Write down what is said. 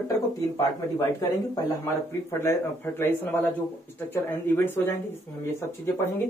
Chapter को तीन part में डिवाइड करेंगे। पहला हमारा प्री फर्टिलाइजेशन वाला जो structure and events हो जाएंगे, जिसमें हम ये सब चीजें पढ़ेंगे।